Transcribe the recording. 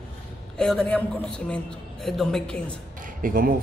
Ellos tenían un conocimiento desde el 2015. ¿Y cómo?